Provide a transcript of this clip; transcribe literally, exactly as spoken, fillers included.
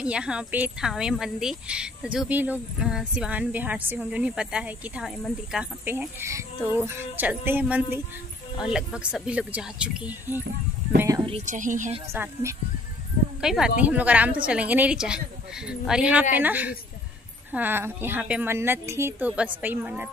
यहाँ पे थावे मंदिर, तो जो भी लोग सिवान बिहार से होंगे उन्हें पता है कि थावे मंदिर कहाँ पे है। तो चलते हैं मंदिर, और लगभग सभी लोग जा चुके हैं, मैं और रिचा ही हैं साथ में। कोई बात नहीं, हम लोग आराम से चलेंगे, नहीं रिचा? और यहाँ पे ना, हाँ, यहाँ पे मन्नत थी, तो बस वही मन्नत।